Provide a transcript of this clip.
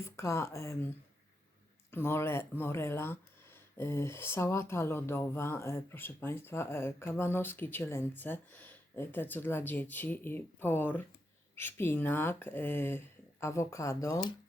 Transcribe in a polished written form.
Morela, sałata lodowa, proszę Państwa, kabanowski cielęce, te co dla dzieci, i por, szpinak, awokado.